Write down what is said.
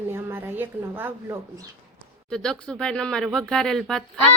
અને અમારા એક નવા વ્લોગમાં. તો દક્ષુભાઈને અમારે વઘારેલ ભાત ખાવા.